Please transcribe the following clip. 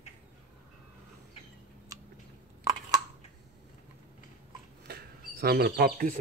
So I'm going to pop this